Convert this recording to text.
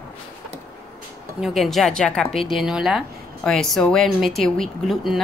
Nou gen Jaja k ap ede nou la. Alright, so wè, m mete wheat gluten.